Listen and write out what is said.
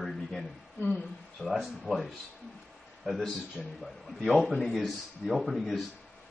Beginning. So that's the place. This is Jenny, by the way. The opening is.